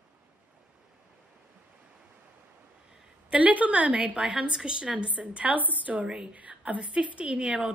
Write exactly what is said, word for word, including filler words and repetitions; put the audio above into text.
The Little Mermaid by Hans Christian Andersen tells the story of a fifteen-year-old